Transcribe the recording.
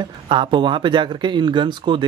आप वहां पे जाकर के इन गन्स को देख।